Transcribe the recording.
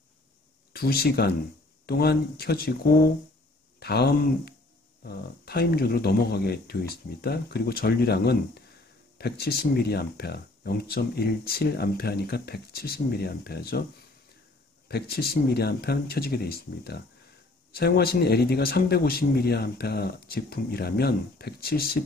2시간 동안 켜지고 다음 time zone으로 넘어가게 되어 있습니다. 그리고 전류량은 170mA, 0.17A니까 170mA죠. 170mA 켜지게 되어 있습니다. 사용하시는 LED가 350mA 제품이라면 170